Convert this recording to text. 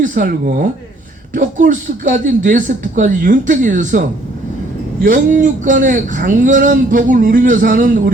살고 뼈골수까지 뇌세포까지 윤택해져서 영육간의 강건한 복을 누리며 사는 우리.